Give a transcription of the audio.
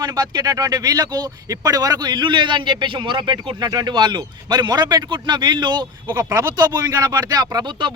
బతికేటటువంటి వీళ్లకు ఇప్పటి వరకు ఇల్లు లేదని చెప్పేసి మొరపెట్టుకుంటున్నటువంటి వాళ్ళు. మరి మొరపెట్టుకుంటున్న వీళ్ళు ఒక ప్రభుత్వ భూమి కనపడితే ఆ ప్రభుత్వ